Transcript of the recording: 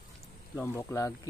Lombok lagi.